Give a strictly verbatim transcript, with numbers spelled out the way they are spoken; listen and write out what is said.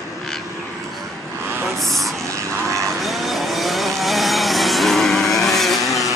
Bas.